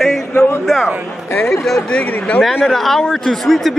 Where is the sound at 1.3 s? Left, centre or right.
Left.